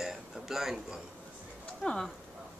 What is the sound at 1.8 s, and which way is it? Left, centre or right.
Speech, centre.